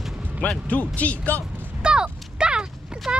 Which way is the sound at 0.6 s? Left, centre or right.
Left.